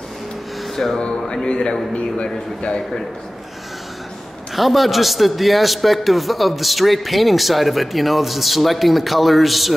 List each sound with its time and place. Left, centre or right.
0.9 s speech: centre
4.6 s a man's voice: centre